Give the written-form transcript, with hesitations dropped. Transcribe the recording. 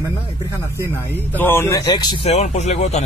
Υπήρχαν αρχαίοι ναοί. Των έξι θεών, πώς λεγόταν.